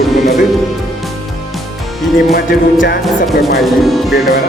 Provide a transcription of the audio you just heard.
കൊടുക്കുന്നത്. ഇനി മറ്റൊരു ചാൻസ് അപ്ഡേറ്റുമായി വീണ്ടും വരാം.